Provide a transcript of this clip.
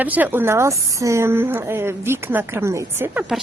Вже у нас вікна крамниці на.